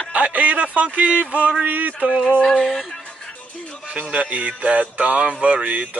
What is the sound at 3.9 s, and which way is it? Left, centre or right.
Speech, right.